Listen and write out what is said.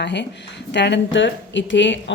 आहे. त्यानंतर इथे.